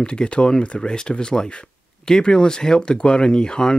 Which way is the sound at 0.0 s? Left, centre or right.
Left.